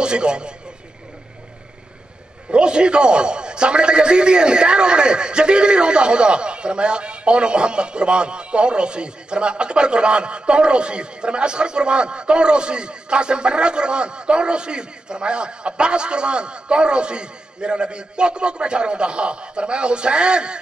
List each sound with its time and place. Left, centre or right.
0.0 s a man's voice: right
2.5 s a man's voice: right